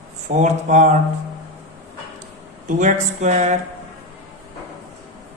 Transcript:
Fourth part, 2x square.